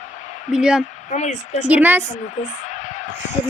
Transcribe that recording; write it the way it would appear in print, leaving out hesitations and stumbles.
Biliyorum. Ama Yusuf Yaşar Girmez. 99.